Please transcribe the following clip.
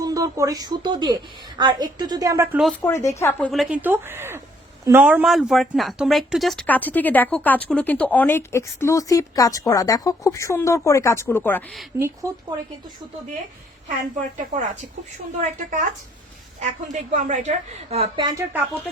সুন্দর করে সুতো দিয়ে। আর একটু যদি আমরা ক্লোজ করে দেখি আপু, এগুলো কিন্তু নর্মাল ওয়ার্ক না, তোমরা একটু জাস্ট কাছে থেকে দেখো, কাজগুলো কিন্তু অনেক এক্সক্লুসিভ কাজ করা। দেখো খুব সুন্দর করে কাজগুলো করা, নিখুঁত করে কিন্তু সুতো দিয়ে হ্যান্ড ওয়ার্কটা করা আছে, খুব সুন্দর একটা কাজ। এখন দেখবো আমরা এটার প্যান্টের কাপড়টা।